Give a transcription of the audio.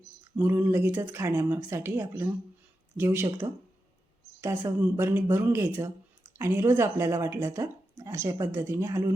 मुरून लगेचच खाण्यासाठी आपण घेऊ शकतो. तर असं बरणीत भरून घ्यायचं आणि रोज आपल्याला वाटलं तर अशा पद्धतीने हलवून.